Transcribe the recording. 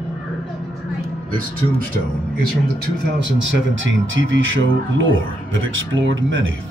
This tombstone is from the 2017 TV show Lore that explored many